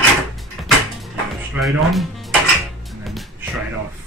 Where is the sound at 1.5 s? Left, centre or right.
Centre.